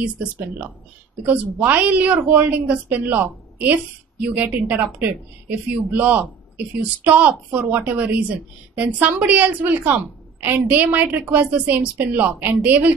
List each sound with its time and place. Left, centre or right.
0.0 s a woman's voice: centre